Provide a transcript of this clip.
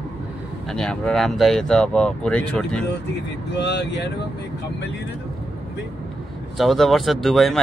अनि हाम्रो रामदाई त अब कुरै छोडिदिउँ। 14 वर्ष दुबईमा।